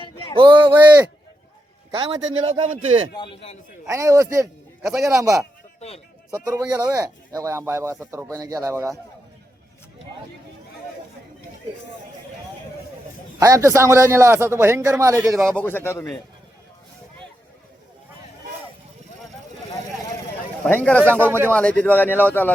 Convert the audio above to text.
ओ वय, काय म्हणते निलाव, काय म्हणते? आहे ना व्यवस्थित? कसा गेला आंबा? 70 रुपये गेला वय. हे बघा आंबा आहे बघा, 70 रुपयाने गेलाय बघा. हाय आमच्या सांगोला निलाव असा तो भयंकर माल आहे बघा, बघू शकता तुम्ही. भयंकर सांगोलमध्ये माल आहे बघा, निलाव चालू.